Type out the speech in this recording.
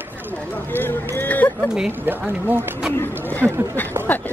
Kami, biyaan mo.